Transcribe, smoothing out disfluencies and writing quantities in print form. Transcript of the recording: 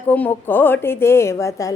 ముక్కోటి దేవతల.